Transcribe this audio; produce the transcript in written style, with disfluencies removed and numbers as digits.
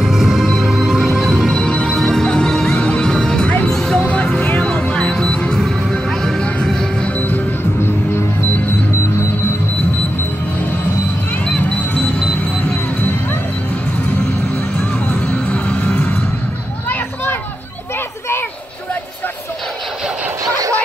I have so much ammo left. Come on! Advance, advance! Dude, I just got so many.